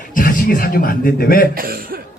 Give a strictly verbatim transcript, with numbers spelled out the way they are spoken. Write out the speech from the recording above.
자식이 사주면 안 된대. 왜?